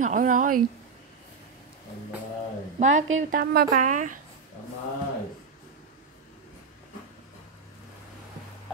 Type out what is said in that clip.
Thoại rồi. Tâm ơi. Ba kêu Tâm mà ba. Tâm ơi.